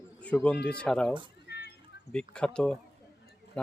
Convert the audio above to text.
সুগন্ধি ছাড়াও বিখ্যাত।